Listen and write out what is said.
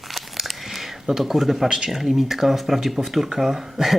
No to kurde, patrzcie, limitka, wprawdzie powtórka.